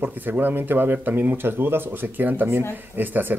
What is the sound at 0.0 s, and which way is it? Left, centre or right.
Speech, right.